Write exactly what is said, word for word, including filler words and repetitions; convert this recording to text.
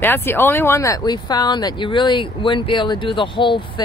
That's the only one that we found that you really wouldn't be able to do the whole thing.